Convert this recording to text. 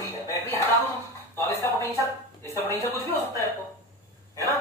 है, बैटरी हटा दो तुम, तो अब इसका पोटेंशियल कुछ भी हो सकता है तो, है ना।